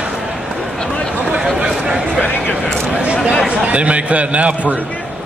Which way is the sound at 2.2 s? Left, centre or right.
Left.